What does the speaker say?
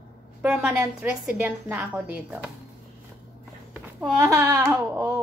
Permanent resident na ako dito. Wow! Oh.